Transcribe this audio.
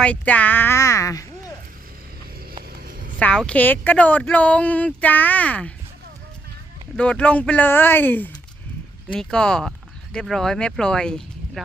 อยจ้า สาวเค้กกระโดดลงจ้า โดดลงไปเลย นี่ก็เรียบร้อยแม่พลอย